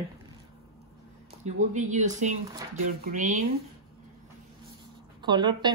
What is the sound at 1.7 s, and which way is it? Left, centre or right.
Speech, right.